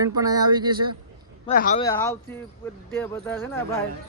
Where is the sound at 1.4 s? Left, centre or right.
Left.